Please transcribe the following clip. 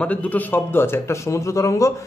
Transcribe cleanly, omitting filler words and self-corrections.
আমাদের দুটো শব্দ আছে, একটা সমুদ্র তরঙ্গ।